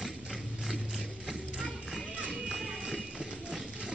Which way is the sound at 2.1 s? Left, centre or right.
Right.